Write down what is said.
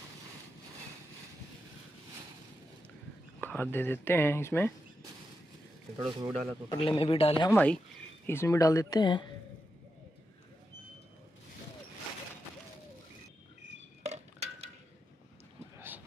खाद दे देते हैं इसमें। थोड़ा सा डाला तो अगले में भी डाले हम भाई, इसमें भी डाल देते हैं।